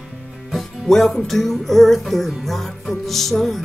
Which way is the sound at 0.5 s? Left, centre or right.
Centre.